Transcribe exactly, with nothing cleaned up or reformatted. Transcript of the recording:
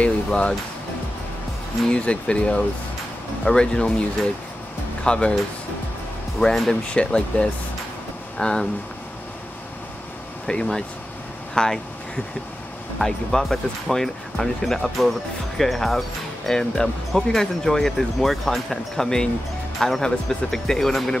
Daily vlogs, music videos, original music, covers, random shit like this. Um, pretty much, hi. I give up at this point. I'm just gonna upload what the fuck I have, and um, hope you guys enjoy it. There's more content coming. I don't have a specific day when I'm gonna